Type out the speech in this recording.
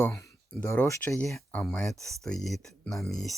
Дорожчає, а мед стоїть на місці.